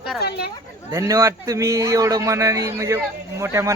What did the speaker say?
धन्यवाद, तुम्ही एवढं मनाने म्हणजे मोठ्या मनाने.